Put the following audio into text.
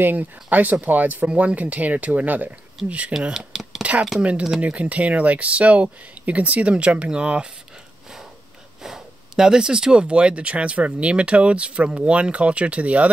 Isopods from one container to another. I'm just gonna tap them into the new container like so. You can see them jumping off. Now this is to avoid the transfer of nematodes from one culture to the other.